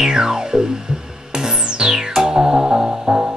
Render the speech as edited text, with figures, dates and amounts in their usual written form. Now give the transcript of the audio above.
(no speech)